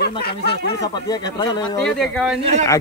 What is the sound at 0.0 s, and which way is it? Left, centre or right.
Speech, left.